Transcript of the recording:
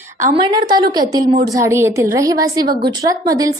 अमळनेर तालुक्यातील मोरझाडी येथील रहिवासी व गुजरातमधील.